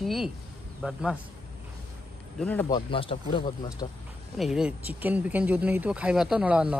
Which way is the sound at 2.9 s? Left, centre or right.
Centre.